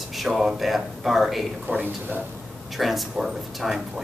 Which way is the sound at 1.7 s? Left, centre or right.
Right.